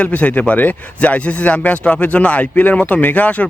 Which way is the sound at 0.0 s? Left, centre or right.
Left.